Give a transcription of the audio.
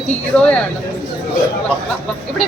ഹീറോയാണ്. വാ, വാ, വാ. ഇവിടെ.